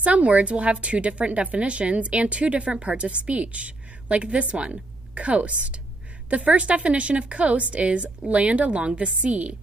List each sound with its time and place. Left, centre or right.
0.0 s a woman's voice: right